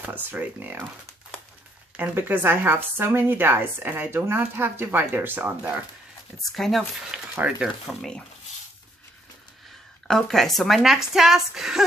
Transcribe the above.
Right now. And because I have so many dies and I do not have dividers on there, it's kind of harder for me. Okay, so my next task.